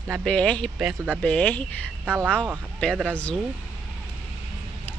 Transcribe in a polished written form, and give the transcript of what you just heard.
Na BR, perto da BR, tá lá, ó, a Pedra Azul.